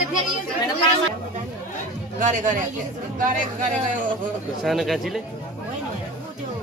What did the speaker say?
गरे गरे गरे गरे। सानो काँचीले।